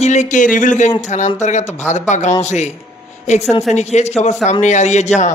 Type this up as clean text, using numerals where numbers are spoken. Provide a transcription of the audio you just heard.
जिले के रिविलगंज थाना अंतर्गत भादपा गांव से एक सनसनीखेज खबर सामने आ रही है, जहां